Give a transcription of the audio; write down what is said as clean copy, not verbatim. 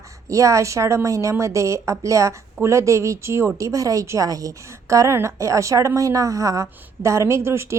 या आषाढ महिन्यामध्ये आपल्या कुलदेवीची ओटी भरायची आहे, कारण आषाढ महिना हा धार्मिक दृष्टीने.